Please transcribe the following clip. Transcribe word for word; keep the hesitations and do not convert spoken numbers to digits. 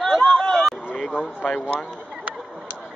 San Diego by one.